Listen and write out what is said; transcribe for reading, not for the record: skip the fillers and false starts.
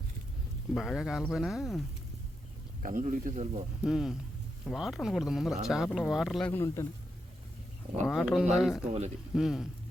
బాగా కాలిపోయినా కళ్ళు ఉడికితే చాలు బావ. వాటర్ అనకూడదు ముందర, చేపలు వాటర్ లేకుండా ఉంటాను. వాటర్ ఉందా? లాగేసుకోవాలి అది.